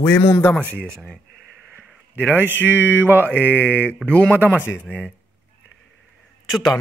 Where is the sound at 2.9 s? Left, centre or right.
Right.